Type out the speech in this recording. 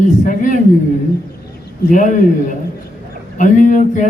सगळ्यांनी मिळून ज्यावेळेला आम्ही लोक.